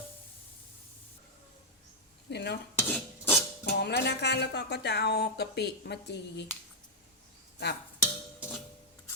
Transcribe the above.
นี่เนาะ หอมแล้วนะคะ แล้วก็จะเอากะปิมาจี กับ